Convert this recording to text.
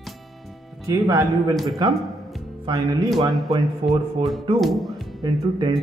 The K value will become finally 1.442 into 10